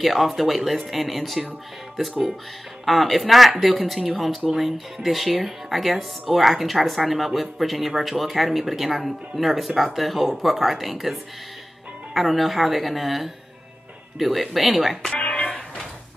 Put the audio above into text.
Get off the wait list and into the school. If not, they'll continue homeschooling this year, I guess, or I can try to sign them up with Virginia Virtual Academy. But again, I'm nervous about the whole report card thing because I don't know how they're gonna do it. But anyway.